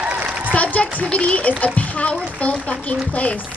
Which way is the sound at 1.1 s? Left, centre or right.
Left.